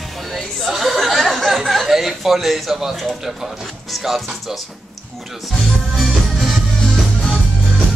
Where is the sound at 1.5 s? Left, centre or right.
Centre.